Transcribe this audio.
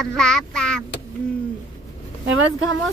Eva, gamos.